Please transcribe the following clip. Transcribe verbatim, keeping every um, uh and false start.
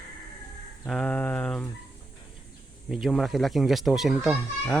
Um, medyo malaki-laking gastusin to. Ha?